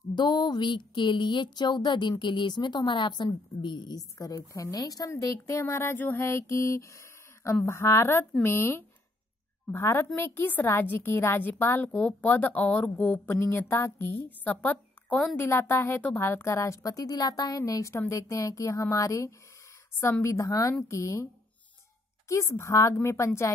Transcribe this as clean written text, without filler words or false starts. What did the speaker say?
2 week के लिए, 14 दिन के लिए इसमें, तो हमारा option B is correct है। नेक्स्ट हम देखते हैं हमारा जो है कि भारत में किस राज्य के राज्यपाल को पद और गोपनीयता की शपथ कौन दिलाता है? तो भारत का राष्ट्रपति दिलाता है। नेक्स्ट हम देखते हैं कि हमारे संविधान के किस भाग में पंचायत।